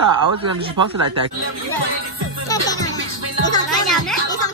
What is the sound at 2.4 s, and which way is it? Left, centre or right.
Music, centre.